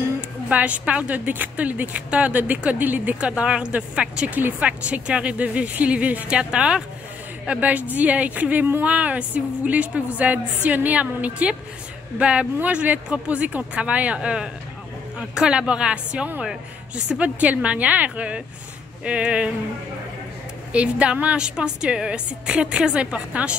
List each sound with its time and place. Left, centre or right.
0.5 s a woman's voice: right
4.4 s speech: right
4.6 s a woman's voice: centre
20.7 s a woman's voice: centre